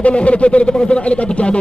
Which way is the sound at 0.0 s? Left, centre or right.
Left.